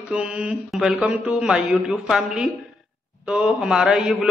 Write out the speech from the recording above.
Welcome to my YouTube family. तो हमारा ये।